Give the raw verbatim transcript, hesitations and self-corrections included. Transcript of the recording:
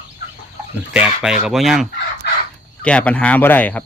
แตกไปกับบ่ยั่ง แก้ปัญหาบ่ได้ครับ